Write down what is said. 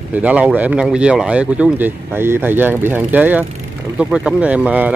Thì đã lâu rồi em đăng video lại cô chú anh chị, tại vì thời gian bị hạn chế á, YouTube nó cấm cho em.